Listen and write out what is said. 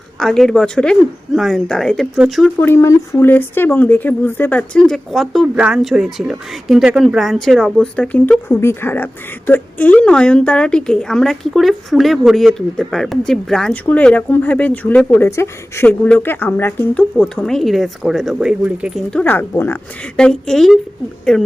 আগের বছরের নয়নতারা, এতে প্রচুর পরিমাণ ফুল এসছে এবং দেখে বুঝতে পারছেন যে কত ব্রাঞ্চ হয়েছিল, কিন্তু এখন ব্রাঞ্চের অবস্থা কিন্তু খুবই খারাপ। তো এই নয়নতারাটিকেই আমরা কি করে ফুলে ভরিয়ে তুলতে পারব? যে ব্রাঞ্চগুলো এরকমভাবে ঝুলে পড়েছে সেগুলোকে আমরা কিন্তু প্রথমে ইরেজ করে দেবো, এগুলিকে কিন্তু রাখবো না। তাই এই